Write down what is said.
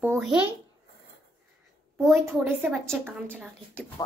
पोहे पोहे थोड़े से बच्चे काम चला लेते।